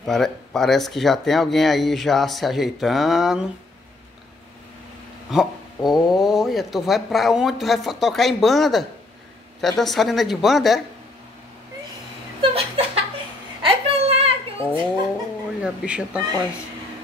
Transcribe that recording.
Parece que já tem alguém aí já se ajeitando. Olha, tu vai pra onde? Tu vai tocar em banda? Tu é dançarina de banda, é? É pra lá que eu... Olha, a bicha tá quase.